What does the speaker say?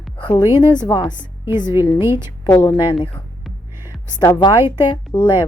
Хлине з вас і звільнить полонених. Вставайте, леви!